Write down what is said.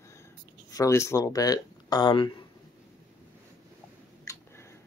For at least a little bit.